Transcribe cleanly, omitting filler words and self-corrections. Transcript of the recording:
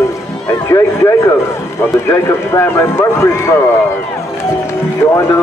And Jake Jacobs from the Jacobs family, Murfreesboro, joined to the